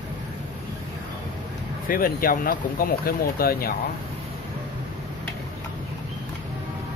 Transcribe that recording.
Phía bên trong nó cũng có một cái motor nhỏ.